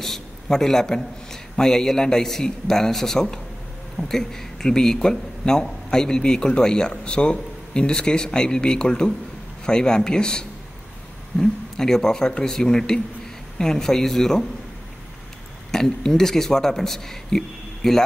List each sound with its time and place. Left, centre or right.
0.0 s speech: centre
15.7 s speech: centre